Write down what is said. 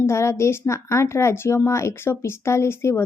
દ્વારા દેશના આઠ રાજ્યોમાં 145થી.